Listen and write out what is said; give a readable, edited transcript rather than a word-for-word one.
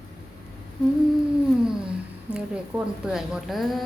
ดูดิก้นเปื่อยหมดเล